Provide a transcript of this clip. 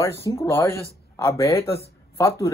Cinco lojas abertas, faturando.